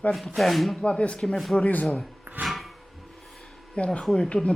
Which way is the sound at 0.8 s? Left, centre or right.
Left.